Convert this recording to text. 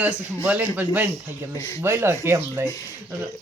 બોલીને પછી બંધ થઈ ગયો. મેં બોલ્યો કેમ નહીં?